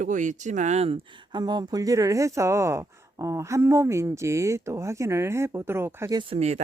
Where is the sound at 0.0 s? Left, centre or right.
Right.